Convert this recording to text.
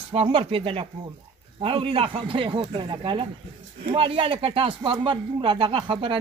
ټرانسفارمر پې دله کوم. اوري دا خبره یې وکړله که نه. ما یا لکه ټرانسفارمر دومره دغه خبره.